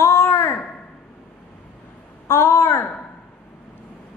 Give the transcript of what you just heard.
R. R.